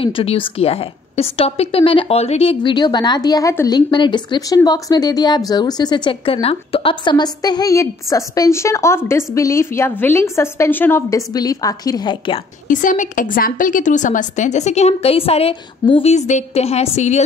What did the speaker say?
Introduce किया है। इस टॉपिक पे मैंने ऑलरेडी एक वीडियो बना दिया है, तो लिंक मैंने डिस्क्रिप्शन बॉक्स में दे दिया है, आप जरूर से उसे चेक करना। तो अब समझते हैं ये suspension of disbelief या willing suspension of disbelief आखिर है क्या। इसे हम एक एग्जाम्पल के थ्रू समझते हैं। जैसे कि हम कई सारे मूवीज देखते हैं, सीरियल।